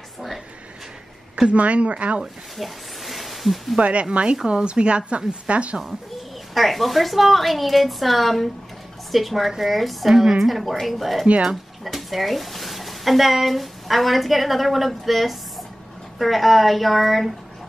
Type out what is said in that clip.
Excellent. Because mine were out. Yes. But at Michael's, we got something special. All right, well, first of all, I needed some stitch markers, so it's kind of boring, but necessary. And then I wanted to get another one of this yarn.